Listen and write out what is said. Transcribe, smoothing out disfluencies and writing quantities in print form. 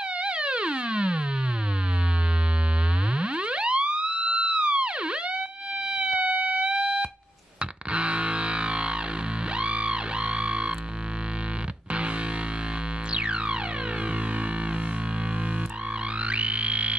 (no speech)